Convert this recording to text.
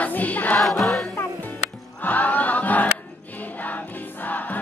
Silawan.